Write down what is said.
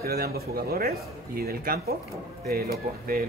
De ambos jugadores y del campo del